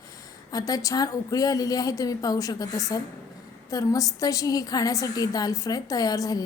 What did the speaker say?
आता छान उकळी आलेली आहे, तुम्ही पाहू शकत असाल. तर मस्त अशी ही खाण्यासाठी दाल फ्राय तयार झाली.